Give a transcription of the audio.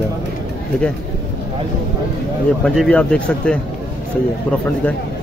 ठीक है, ये पंजे भी आप देख सकते हैं, सही है, पूरा फ्रंट का है।